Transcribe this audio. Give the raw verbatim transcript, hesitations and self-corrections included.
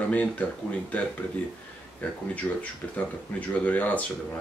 Sicuramente alcuni interpreti e alcuni giocatori, pertanto alcuni giocatori della Lazio devono